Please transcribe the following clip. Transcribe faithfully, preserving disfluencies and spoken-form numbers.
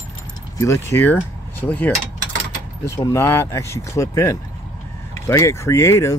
If you look here, so look here, this will not actually clip in. So I get creative.